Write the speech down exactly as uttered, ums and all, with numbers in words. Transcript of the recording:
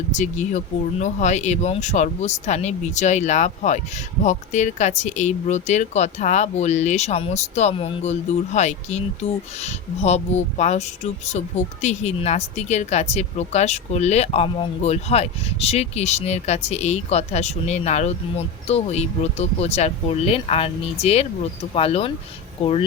গৃহ পূর্ণ হয় এবং সর্বস্থানে বিজয় লাভ হয়। ভক্তের কাছে এই ব্রতের কথা বললে সমস্ত অমঙ্গল দূর হয়, কিন্তু ভব পাশুপ ভক্তিহীন নাস্তিকের কাছে প্রকাশ করলে অমঙ্গল হয়। শ্রীকৃষ্ণের কাছে এই কথা শুনে নারদ মত্ত হয়ে ব্রত প্রচার করলেন আর নিজের ব্রত পালন করলেন।